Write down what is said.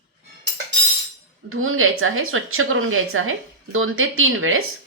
धुवून घ्यायचं आहे, स्वच्छ करून घ्यायचं आहे 2 ते 3 वेळेस.